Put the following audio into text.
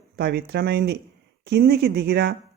పవిత్రమైంది. కిందికి దిగిరా.